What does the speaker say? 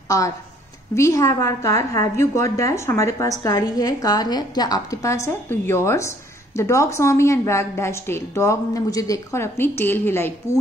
Our. We have our car, have you got dash. हमारे पास गाड़ी है, कार है, क्या आपके पास है? तो yours. The dog saw me and wagged dash tail. Dog ने मुझे देखा और अपनी टेल हिलाई।